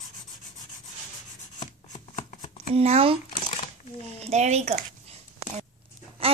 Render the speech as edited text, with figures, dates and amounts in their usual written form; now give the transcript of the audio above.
Now, there we go.